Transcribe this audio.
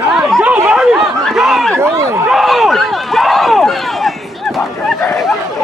Go, baby! Go! Go! Go!